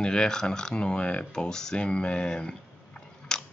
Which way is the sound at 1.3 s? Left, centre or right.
Centre.